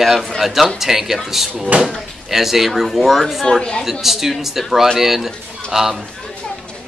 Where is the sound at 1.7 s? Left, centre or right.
Right.